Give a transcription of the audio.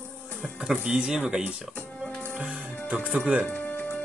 この BGM がいいでしょ。独特だよね。